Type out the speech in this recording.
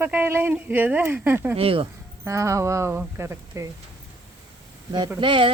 మిరపకాయలు అయినాయి కదా. ఇగో. వావ్, కరెక్టే. గట్లే.